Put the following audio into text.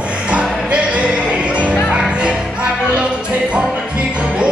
Baby, I can't have your love to take home and keep it.